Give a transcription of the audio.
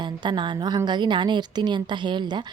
ಅಂತ ನಾನು, ಹಾಗಾಗಿ ನಾನೇ ಇರ್ತೀನಿ ಅಂತ ಹೇಳಿದೆ.